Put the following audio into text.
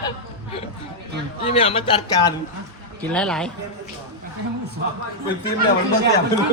อีเมียมาจัดการ กินหลาย เป็นฟิล์มแล้วมันบ่เสียบ